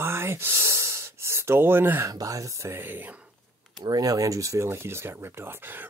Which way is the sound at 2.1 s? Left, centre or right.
Right.